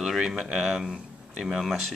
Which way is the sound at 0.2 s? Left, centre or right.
Centre.